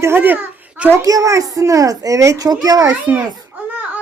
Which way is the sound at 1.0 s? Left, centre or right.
Right.